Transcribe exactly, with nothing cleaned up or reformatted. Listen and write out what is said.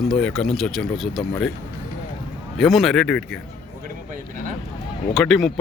ఉందో, ఎక్కడి నుంచి వచ్చిండ్రో చూద్దాం మరి. ఏమున్నాయి రేటు వీటికి? ఒకటి ముప్పై.